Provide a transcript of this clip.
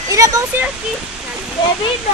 Mira, vamos a ir aquí.